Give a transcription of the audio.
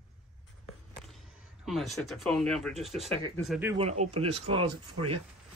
I'm going to set the phone down for just a second because I do want to open this closet for you.